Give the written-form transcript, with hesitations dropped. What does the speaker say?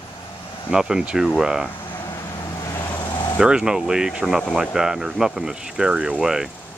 Nothing to, there is no leaks or nothing like that, and there's nothing to scare you away.